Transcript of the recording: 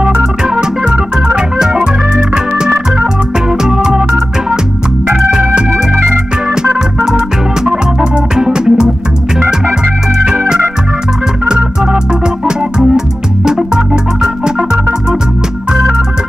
(no speech)